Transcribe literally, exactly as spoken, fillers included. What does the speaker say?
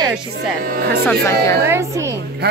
She said. Her son's not here. Where is he?